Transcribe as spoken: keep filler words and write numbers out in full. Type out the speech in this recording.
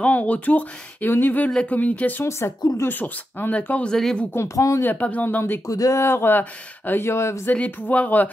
En retour. Et au niveau de la communication, ça coule de source, hein, d'accord? Vous allez vous comprendre, il n'y a pas besoin d'un décodeur, euh, euh, vous allez pouvoir